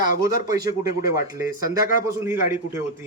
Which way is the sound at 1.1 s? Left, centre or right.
Left.